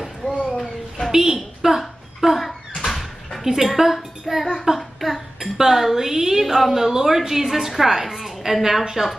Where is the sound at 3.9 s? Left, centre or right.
Centre.